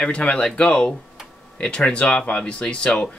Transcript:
Every time I let go, it turns off, obviously. So